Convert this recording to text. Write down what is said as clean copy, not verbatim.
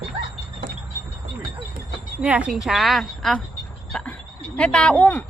เนี่ยชิงช้าเอา ให้ตาอุ้ม